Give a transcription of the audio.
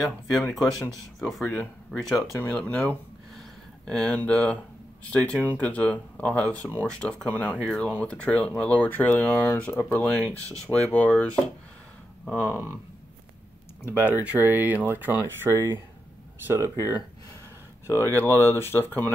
Yeah, if you have any questions, feel free to reach out to me, let me know. And stay tuned, because I'll have some more stuff coming out here, along with the my lower trailing arms, upper links, the swaybars, the battery tray and electronics tray set up here. So I got a lot of other stuff coming